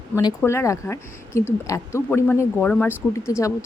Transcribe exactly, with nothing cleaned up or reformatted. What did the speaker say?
মানে খোলা রাখার, কিন্তু এত পরিমাণে গরম আর স্কুটিতে যাব।